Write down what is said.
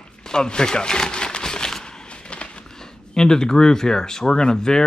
of the pickup into the groove here. So we're gonna